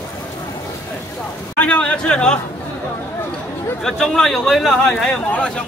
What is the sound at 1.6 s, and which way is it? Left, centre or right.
Speech, centre.